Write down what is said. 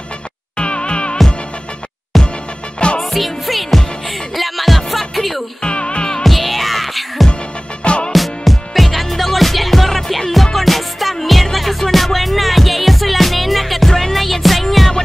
Sin fin, la motherfucker crew. Yeah. Pegando, golpeando, rapeando con esta mierda que suena buena. Yeah, yo soy la nena que truena y enseña.